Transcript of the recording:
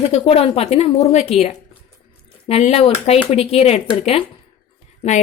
இதுக்கு கூட வந்து பார்த்திங்கன்னா முருங்கைக்கீரை நல்லா ஒரு கைப்பிடி கீரை எடுத்திருக்கேன். நான்.